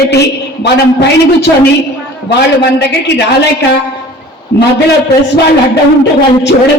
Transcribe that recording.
పెట్టి మనం పైన కూర్చొని వాళ్ళు మన దగ్గరికి రాలేక మధ్యలో ప్రెస్ వాళ్ళు అడ్డం ఉంటే వాళ్ళు చూడలేక.